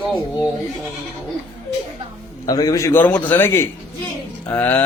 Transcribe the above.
আপনাকে বেশি গরম করতেছে নাকি? হ্যাঁ।